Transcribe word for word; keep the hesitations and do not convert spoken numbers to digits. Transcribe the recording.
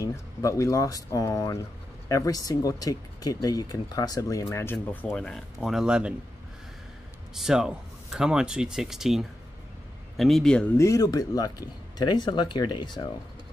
But we lost on every single ticket that you can possibly imagine before that, on eleven. So, come on, Sweet sixteen. Let me be a little bit lucky. Today's a luckier day, so.